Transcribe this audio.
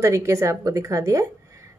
तरीके से आपको दिखा दिया।